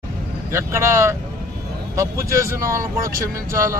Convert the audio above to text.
ఎక్కడ తప్పు చేసిన వాళ్ళని కూడా క్షమించాలి.